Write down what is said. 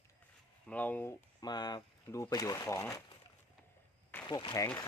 เรามาดูประโยชน์ของ พวกแผง